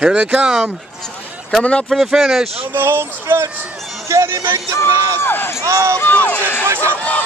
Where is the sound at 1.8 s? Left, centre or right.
Centre.